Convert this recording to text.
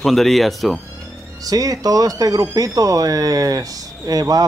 Responderías tú? Sí, todo este grupito va.